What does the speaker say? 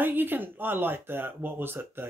You can, I like the, what was it, the